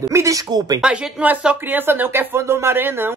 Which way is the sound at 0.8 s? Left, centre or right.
Centre.